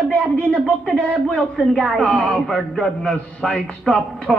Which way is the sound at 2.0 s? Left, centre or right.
Centre.